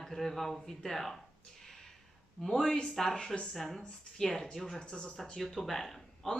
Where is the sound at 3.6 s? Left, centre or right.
Centre.